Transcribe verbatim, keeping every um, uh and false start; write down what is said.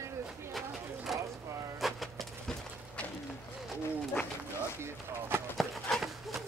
Crossfire. Ooh, duck it. Oh,